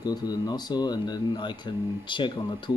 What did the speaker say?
Go to the nozzle and then I can check on the tool.